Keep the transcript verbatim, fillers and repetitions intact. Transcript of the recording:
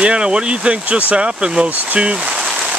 Deanna, what do you think just happened? Those two